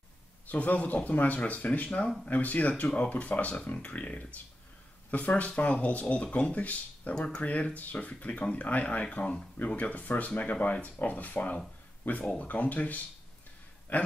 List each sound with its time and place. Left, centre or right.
0.5 s speech: left